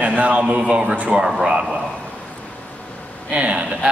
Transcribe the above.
And then I'll move over to our Broadwell. And